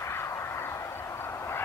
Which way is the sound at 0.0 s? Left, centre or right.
Left.